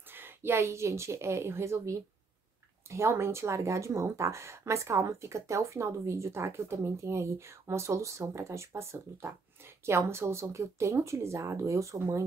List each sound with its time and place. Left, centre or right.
0.1 s a woman's voice: right